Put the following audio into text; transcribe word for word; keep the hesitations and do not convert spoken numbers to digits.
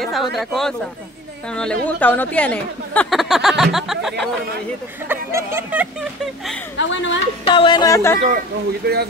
Esa es otra cosa. Pero no le gusta o no tiene. Está bueno, ¿va? Está bueno, ya está. Con juguito ya.